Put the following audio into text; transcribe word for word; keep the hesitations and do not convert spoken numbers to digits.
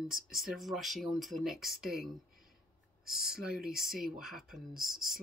instead of rushing on to the next thing, slowly see what happens.